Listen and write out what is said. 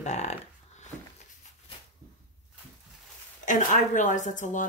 Bag. And I realize that's a lot.